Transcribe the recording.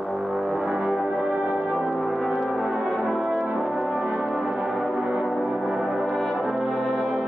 (no speech)